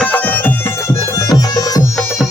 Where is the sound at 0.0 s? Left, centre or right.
Centre.